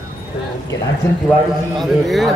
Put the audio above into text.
तो कैलाश तिवारी जी।